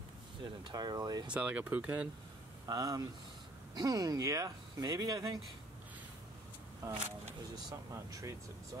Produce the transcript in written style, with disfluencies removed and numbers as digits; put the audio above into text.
It entirely. Is that like a puken? Yeah, maybe, I think. It was just something on traits. So